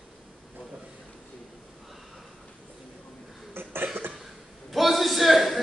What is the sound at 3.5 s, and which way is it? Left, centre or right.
Cough, right.